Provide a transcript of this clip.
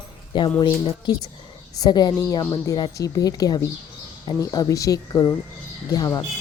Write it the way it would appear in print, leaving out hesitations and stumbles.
त्यामुळे नक्कीच सगळ्यांनी या मंदिराची भेट घ्यावी आणि अभिषेक करून घ्यावा.